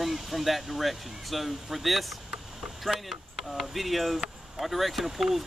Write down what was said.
from that direction. So for this training video, our direction of pull is